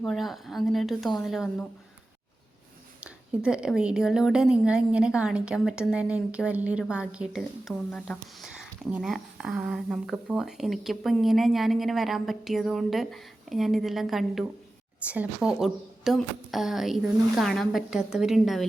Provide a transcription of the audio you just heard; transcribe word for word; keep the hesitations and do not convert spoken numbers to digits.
പുഴ അങ്ങനെ ഒരു തോന്നൽ വന്നു. ഇത് വീഡിയോയിലൂടെ നിങ്ങളിങ്ങനെ കാണിക്കാൻ പറ്റുന്നത് തന്നെ എനിക്ക് വലിയൊരു ഭാഗ്യമായിട്ട് തോന്നുന്നു കേട്ടോ. ഇങ്ങനെ നമുക്കിപ്പോൾ എനിക്കിപ്പോൾ ഇങ്ങനെ ഞാനിങ്ങനെ വരാൻ പറ്റിയതുകൊണ്ട് ഞാനിതെല്ലാം കണ്ടു. ചിലപ്പോൾ ഒട്ടും ഇതൊന്നും കാണാൻ പറ്റാത്തവരുണ്ടാവില്ല.